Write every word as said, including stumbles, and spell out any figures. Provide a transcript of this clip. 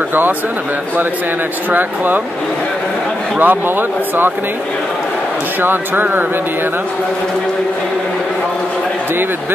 Gossin of Athletics Annex Track Club, Rob Mullet of Saucony, Deshaun Turner of Indiana, David.